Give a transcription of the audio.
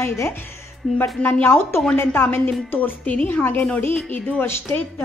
ಇದೆ. ಬಟ್ ನಾನು ಯಾವ್ದು ತೊಗೊಂಡೆ ಅಂತ ಆಮೇಲೆ ನಿಮ್ಗೆ ತೋರಿಸ್ತೀನಿ. ಹಾಗೆ ನೋಡಿ, ಇದು ಅಷ್ಟೇ.